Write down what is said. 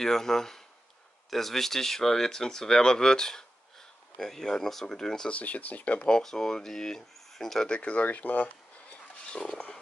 Hier, ne? Der ist wichtig, weil jetzt, wenn es zu wärmer wird, ja, hier halt noch so Gedöns, das ich jetzt nicht mehr brauche, so die Winterdecke, sage ich mal. So.